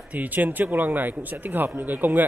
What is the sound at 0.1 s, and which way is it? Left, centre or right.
Speech, right.